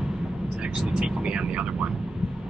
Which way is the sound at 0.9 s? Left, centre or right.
Right.